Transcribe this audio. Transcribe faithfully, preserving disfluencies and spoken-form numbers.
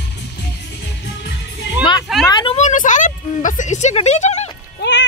मानू मोनू सारे बस इसे गड्डी च होना।